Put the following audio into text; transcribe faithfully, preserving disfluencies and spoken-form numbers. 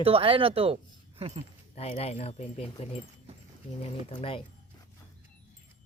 ตัวได้เนาะตู่ ได้ได้เนาะเป็นเป็นเพิ่นเฮ็ด มีแนวนี้ต้องได้